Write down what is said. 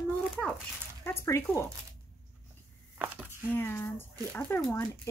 In the little pouch. That's pretty cool. And the other one